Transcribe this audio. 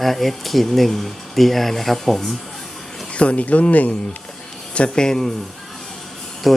RS-1 DR นะครับผม ส่วนอีกรุ่นหนึ่งจะเป็นตัว